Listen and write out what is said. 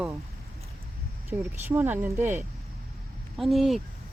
제가 이렇게 심어놨는데, 아니.